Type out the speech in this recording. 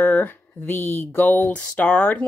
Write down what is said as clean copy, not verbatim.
The gold starred